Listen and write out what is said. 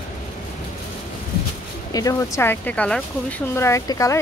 এটা হচ্ছে আরেকটা কালার, খুবই সুন্দর আরেকটা কালার।